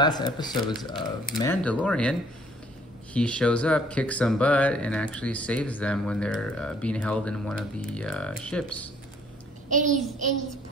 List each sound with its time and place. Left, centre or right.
0.0 s speech: centre
9.7 s a child's voice: right